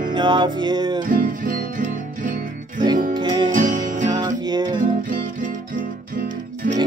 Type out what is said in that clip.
Of you, thinking of you.